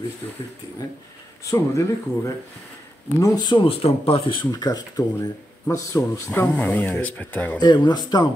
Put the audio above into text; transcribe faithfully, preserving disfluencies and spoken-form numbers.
Queste copertine sono delle cover, non sono stampate sul cartone, ma sono stampate. Mamma mia, che spettacolo! È una stampa.